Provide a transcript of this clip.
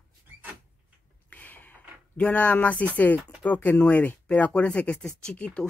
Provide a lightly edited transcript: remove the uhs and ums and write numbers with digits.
Yo nada más hice, creo que 9, pero acuérdense que este es chiquito.